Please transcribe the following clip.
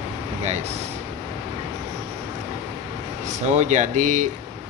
Guys. So jadi.